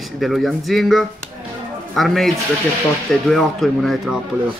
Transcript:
Dello Yang Zing. Armaids perché è forte 2-8 immune alle trappole, lo